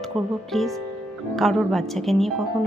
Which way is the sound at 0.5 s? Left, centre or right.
Centre.